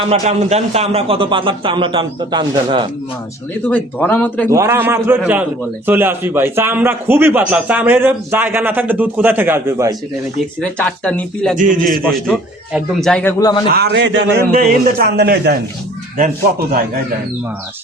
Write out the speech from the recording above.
চামড়া টান দেন, চামড়া কত পাতলা, চামড়া টান টান দেন। হ্যাঁ। মাশাআল্লাহ, এই তো ভাই ধরা মাত্র একদম ধরা মাত্র বলে। চলে আসি ভাই। চামড়া খুবই পাতলা, চামড়ার জায়গা না থাকলে দুধ কোথা থেকে আসবে ভাই? সেটাই ভাই দেখছি ভাই, চারটা নিপিল একদম স্পষ্ট, একদম জায়গাগুলো মানে আরে দেন, ইন্দে টান দেন, এই দেন দেন কত জায়গায় দেন। মাশাআল্লাহ।